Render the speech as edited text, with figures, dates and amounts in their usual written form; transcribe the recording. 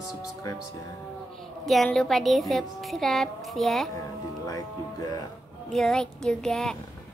Subscribe ya. Jangan lupa di subscribe ya. Ya, di like juga. Di like juga.